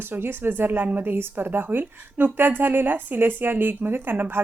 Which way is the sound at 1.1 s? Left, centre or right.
Right.